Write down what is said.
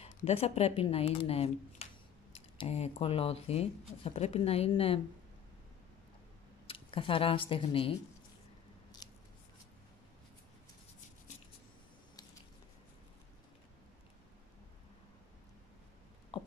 Δεν θα πρέπει να είναι κολλώδη, θα πρέπει να είναι καθαρά στεγνή.